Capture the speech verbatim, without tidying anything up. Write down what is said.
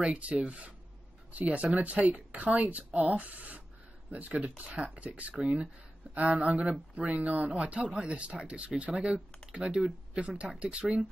Creative. So yes, I'm going to take Kuyt off. Let's go to tactic screen. And I'm going to bring on... Oh, I don't like this tactic screen. Can I go... Can I do a different tactic screen?